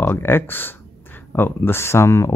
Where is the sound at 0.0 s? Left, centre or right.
Left.